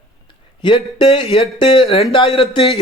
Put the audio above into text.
8/8/2000.